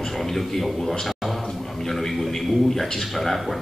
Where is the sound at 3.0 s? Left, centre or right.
Centre.